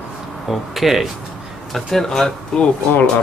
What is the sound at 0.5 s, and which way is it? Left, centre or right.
Speech, centre.